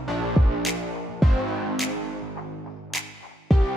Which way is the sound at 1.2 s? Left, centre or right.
Centre.